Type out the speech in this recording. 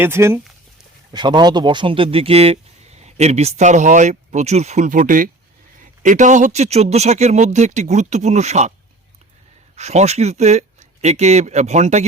পেয়েছেন। সাধারণত বসন্তের দিকে এর বিস্তার হয়, প্রচুর ফুল ফোটে। এটা হচ্ছে 14 শাকের মধ্যে একটি গুরুত্বপূর্ণ শাক। সংস্কৃতিতে একে ভন্টাকি।